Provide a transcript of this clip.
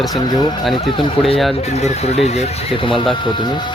दर्शन घेऊ आणि तिथून पुढे या आणखीन भरपूर डीजे आहेत, ते तुम्हाला दाखवतो मी.